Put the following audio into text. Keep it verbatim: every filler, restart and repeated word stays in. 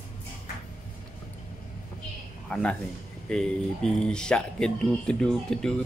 Panas ni. Baby shark kedu kedu kedu.